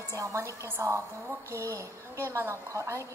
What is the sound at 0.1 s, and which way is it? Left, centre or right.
A woman's voice, right.